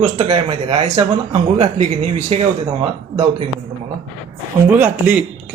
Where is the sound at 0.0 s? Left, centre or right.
Right.